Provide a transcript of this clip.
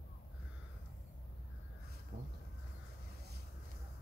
Pronto.